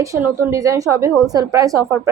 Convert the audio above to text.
নতুন ডিজাইন, সবই wholesale price, offer.